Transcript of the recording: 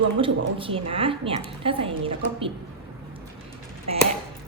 รวมก็ถือว่าโอเคนะ เนี่ย ถ้าใส่อย่างนี้แล้วก็ปิด แปะ